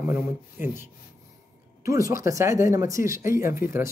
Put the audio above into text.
تعملهم انت. تونس وقتها ساعدها انها ما تصيرش اي infiltration.